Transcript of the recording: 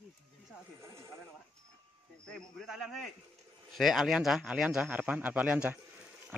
Bisa sih, kalian apa? Sik, mburi talian sik. Sik alian cah, arepan, arep alian cah.